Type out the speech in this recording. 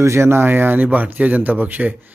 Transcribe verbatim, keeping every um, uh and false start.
शिवसेना आहे आणि भारतीय जनता पक्ष आहे.